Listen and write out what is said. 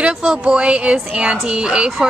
Beautiful boy is Andy, A4.